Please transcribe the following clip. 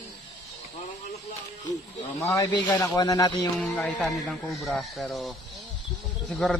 Oh, mga kaibigan, nakuha na natin yung nakita nilang cobra, pero siguro.